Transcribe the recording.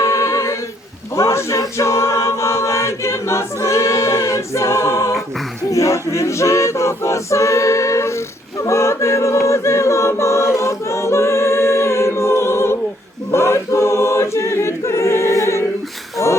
Бо ще вчора маленьким наснився, як він жито косив, мати в лузі ламала калину, батько очі відкрив.